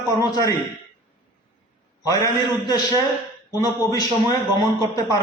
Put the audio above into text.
কর্মচারী হয়রানির উদ্দেশ্যে কোনো প্রবিসমূহে গমন করতে পারবে।